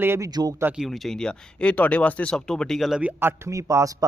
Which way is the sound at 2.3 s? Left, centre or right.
Centre.